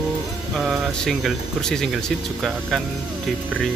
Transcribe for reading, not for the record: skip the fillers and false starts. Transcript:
Kursi single seat juga akan diberi